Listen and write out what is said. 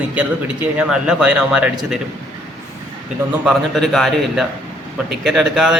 നിൽക്കരുത്. പിടിച്ചു കഴിഞ്ഞാൽ നല്ല ഫൈൻ അവന്മാർ അടിച്ചു തരും. പിന്നെ ഒന്നും പറഞ്ഞിട്ടൊരു കാര്യമില്ല. ഇപ്പോൾ ടിക്കറ്റ് എടുക്കാതെ.